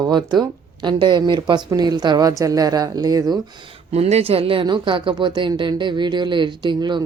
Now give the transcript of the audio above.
అవ్వద్దు. అంటే మీరు పసుపు నీళ్ళు తర్వాత చల్లారా? లేదు, ముందే చల్లాను. కాకపోతే ఏంటంటే వీడియోలో ఎడిటింగ్లో.